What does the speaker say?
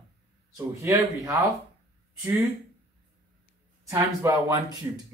So here we have 2 times by 1 cubed.